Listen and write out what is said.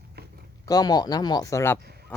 ก็เหมาะนะเหมาะสำหรับ